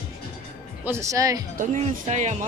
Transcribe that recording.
What does it say? Doesn't even say how much.